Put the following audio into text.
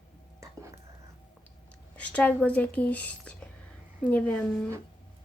Tak. Z czego? Z jakiejś, nie wiem.